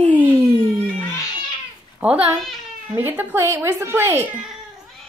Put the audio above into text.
Hold on. Let me get the plate. Where's the plate?